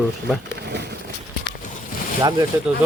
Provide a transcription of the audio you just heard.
લાગે છે તો.